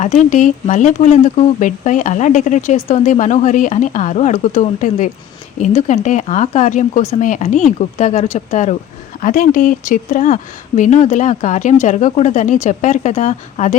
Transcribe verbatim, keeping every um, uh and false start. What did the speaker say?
అదేంటి మల్లెపూలెందుకు బెడ్పై అలా డెకరేట్ చేస్తోంది మనోహరి అని ఆరు అడుగుతూ ఉంటుంది. ఎందుకంటే ఆ కార్యం కోసమే అని గుప్తా గారు చెప్తారు. అదేంటి చిత్ర వినోద్ల కార్యం జరగకూడదని చెప్పారు కదా, అదే.